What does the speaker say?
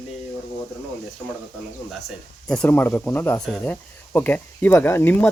ಎಲ್ಲಿವರೆಗೂ ಹೋದ್ರೂ ಒಂದು ಹೆಸರು ಮಾಡಬೇಕು ಅನ್ನೋದು ಒಂದು ಆಸೆ ಇದೆ. ಹೆಸರು ಮಾಡಬೇಕು ಅನ್ನೋದು ಆಸೆ ಇದೆ. ಓಕೆ, ಇವಾಗ ನಿಮ್ಮ